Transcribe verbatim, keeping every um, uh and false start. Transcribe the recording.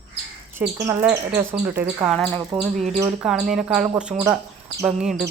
ശരിക്കും നല്ല രസമുണ്ട് കേട്ടോ ഇത് കാണാൻ. എനിക്ക് തോന്നുന്നു വീഡിയോയിൽ കാണുന്നതിനേക്കാളും കുറച്ചും കൂടെ ഭംഗിയുണ്ട്.